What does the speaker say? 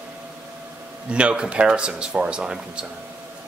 No comparison as far as I'm concerned.